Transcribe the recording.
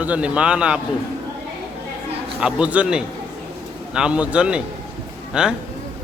জন্যে? মা না আব্বু? আব্বুর জন্যে না আম্মুর জন্যে? হ্যাঁ।